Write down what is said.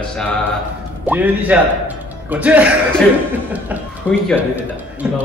した。12社50。雰囲気は出てた。今。